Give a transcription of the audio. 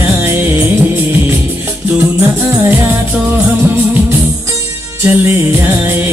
आए, तू न आया तो हम चले आए।